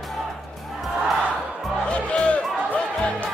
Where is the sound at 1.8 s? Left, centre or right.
Centre.